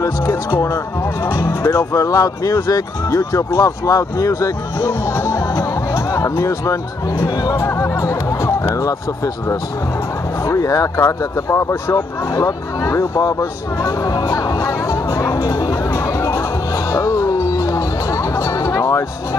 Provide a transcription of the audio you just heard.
Kids Corner. Bit of loud music. YouTube loves loud music. Amusement. And lots of visitors. Free haircut at the barber shop. Look, real barbers. Oh, nice.